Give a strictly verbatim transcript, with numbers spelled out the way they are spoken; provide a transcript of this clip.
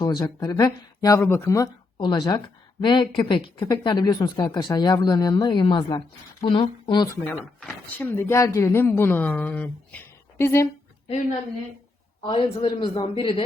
Olacaklar ve yavru bakımı olacak. Ve köpek. Köpekler de biliyorsunuz ki arkadaşlar yavruların yanına yılmazlar. Bunu unutmayalım. Şimdi gel gelelim buna. Bizim en önemli ayrıntılarımızdan biri de.